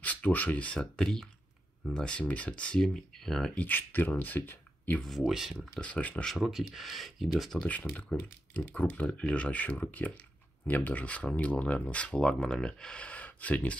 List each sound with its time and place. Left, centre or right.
0.0 s speech: left
2.8 s speech: centre
3.5 s speech: left
5.3 s speech: centre
5.8 s speech: left
6.2 s speech: centre
7.6 s speech: left